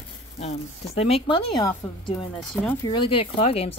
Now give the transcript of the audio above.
Because they make money off of doing this, you know, if you're really good at claw games.